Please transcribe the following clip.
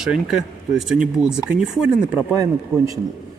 Хорошенько. То есть они будут заканифолены, пропаяны, кончены.